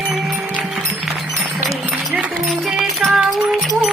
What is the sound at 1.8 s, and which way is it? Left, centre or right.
Music, right.